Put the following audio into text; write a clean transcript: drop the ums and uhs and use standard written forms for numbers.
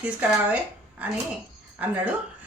తీసుకురావే అని అన్నాడు.